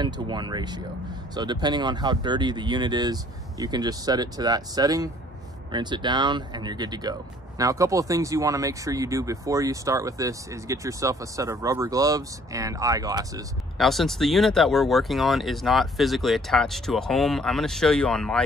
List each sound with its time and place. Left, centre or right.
0.0 s speech: centre
13.7 s speech: centre